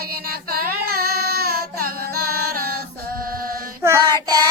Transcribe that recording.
ಕಳ್ಳ ತಗದಾರ. ಹೊಟ್ಟೆ.